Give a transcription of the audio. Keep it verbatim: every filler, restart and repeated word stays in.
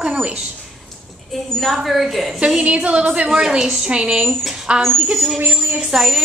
On a leash? Not very good. So he needs a little bit more Yeah. leash training. Um, he gets really excited.